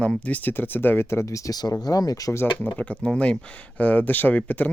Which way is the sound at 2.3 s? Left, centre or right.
Left.